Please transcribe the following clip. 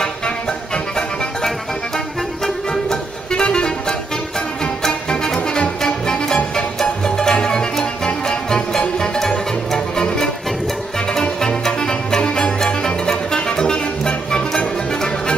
(no speech)